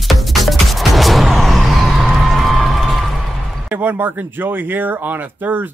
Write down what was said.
Hey everyone, Mark and Joey here on a Thursday.